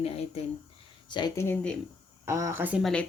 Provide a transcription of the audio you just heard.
Ni Aitin. Sa Aitin hindi, kasi maliit.